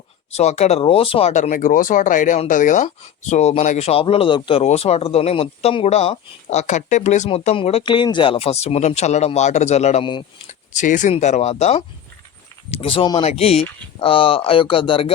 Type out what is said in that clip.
So అక్కడ rose water, మీకు rose water idea ఉంటుంది కదా, సో మనకి షాప్లలో దొరుకుతుంది. రోజ్ వాటర్తోనే మొత్తం కూడా ఆ కట్టే ప్లేస్ మొత్తం కూడా క్లీన్ చేయాలి. ఫస్ట్ మొత్తం చల్లడం, వాటర్ చల్లడము చేసిన తర్వాత సో మనకి ఆ యొక్క దర్గా.